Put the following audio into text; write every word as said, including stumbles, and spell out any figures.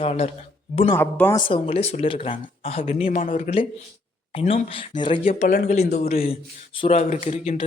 இப்னு Abbas அவங்களே சொல்லியிருக்கிறாங்க. ஆக கண்ணியமானவர்களே, இன்னும் நிறைய பலன்கள் இந்த ஒரு சூறாவிற்கு இருக்கின்றது.